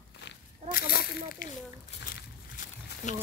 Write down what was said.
Tara, kabatin natin na.